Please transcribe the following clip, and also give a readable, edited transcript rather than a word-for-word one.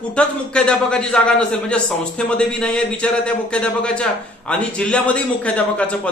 कुठंच मुख्याध्यापकाची जागा नसेल, म्हणजे संस्थेमध्ये बी नाही आहे बिचारा त्या मुख्याध्यापकाच्या आणि जिल्ह्यामध्येही मुख्याध्यापकाचं पद.